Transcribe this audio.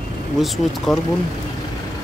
واسود كربون.